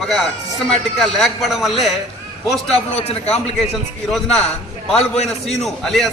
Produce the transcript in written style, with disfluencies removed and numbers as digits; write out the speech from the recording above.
ఒక సిస్టమేటిక్గా లేకపోవడం వల్లే పోస్ట్ ఆఫ్లో వచ్చిన కాంప్లికేషన్స్కి ఈ రోజున పాలుపోయిన సీను అలియాస్.